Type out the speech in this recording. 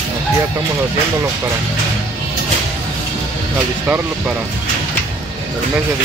Aquí ya estamos haciéndolo para alistarlo para el mes de